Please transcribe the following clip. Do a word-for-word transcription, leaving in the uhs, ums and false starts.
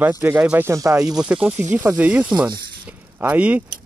Vai pegar e vai tentar aí, você conseguir fazer isso, mano. Aí.